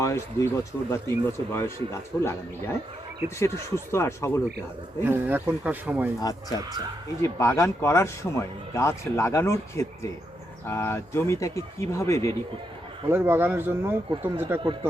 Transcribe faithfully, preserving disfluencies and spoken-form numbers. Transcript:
বয়স দুই বছর বা তিন বছর বয়সী গাছও লাগানো যায়, কিন্তু সেটা সুস্থ আর সবল হতে হবে, তাই না? হ্যাঁ, এখনকার সময়। আচ্ছা আচ্ছা, এই যে বাগান করার সময় গাছ লাগানোর ক্ষেত্রে আহ, জমিটাকে কিভাবে রেডি করতে হয়? ফলের বাগানের জন্য প্রথম যেটা করতে